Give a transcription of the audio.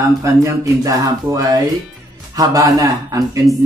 Ang kanyang tindahan po ay Habana. Ang